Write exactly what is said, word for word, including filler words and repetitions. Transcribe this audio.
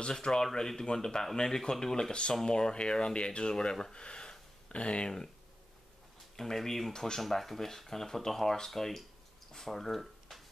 As if they're all ready to go into battle. Maybe you could do like a some more hair on the edges or whatever. Um, and maybe even push them back a bit. Kind of put the horse guy further.